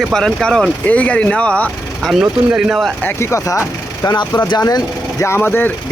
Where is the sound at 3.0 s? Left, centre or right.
Left.